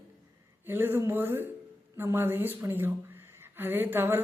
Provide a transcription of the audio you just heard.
எழுதும்போது நம்ம அதை யூஸ் பண்ணிக்கிறோம். அதே தவறு.